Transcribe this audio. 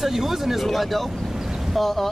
Tell you who is an Israelite though.